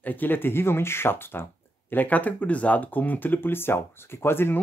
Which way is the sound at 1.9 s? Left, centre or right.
Left.